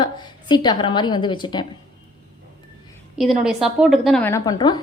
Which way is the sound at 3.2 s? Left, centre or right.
Centre.